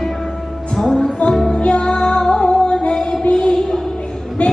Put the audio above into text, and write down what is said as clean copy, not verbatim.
重逢又離別。